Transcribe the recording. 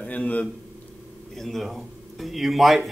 You might